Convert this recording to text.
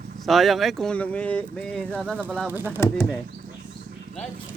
Sayang eh kung may sana napalaban na din eh.